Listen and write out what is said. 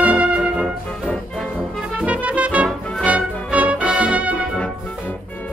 (no speech)